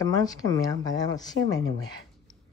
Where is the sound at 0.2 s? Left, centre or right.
Centre.